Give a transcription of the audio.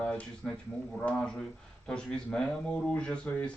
На тьму вражою. Тож візьмемо оружжя своє.